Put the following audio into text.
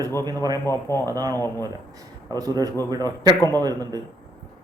ഗോപി എന്ന് പറയുമ്പോൾ അപ്പോൾ അതാണ് ഓർമ്മ വരിക. അപ്പോൾ സുരേഷ് ഗോപിയുടെ ഒറ്റക്കൊമ്പൻ വരുന്നുണ്ട്.